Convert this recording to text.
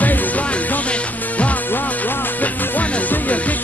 Bassline coming. Rock, rock, rock. Wanna see you kick.